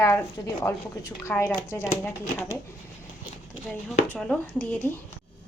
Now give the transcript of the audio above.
আর যদি অল্প কিছু খায় রাত্রে, জানি না কি খাবে। তো যাই হোক, চলো দিয়ে দিই।